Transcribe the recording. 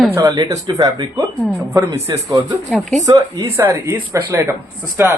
చాలా latest fabric, ఎవ్వరు miss చేసుకోవద్దు. సో ఈసారి ఈ special item sister.